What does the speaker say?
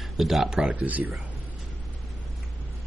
The dot product is 0.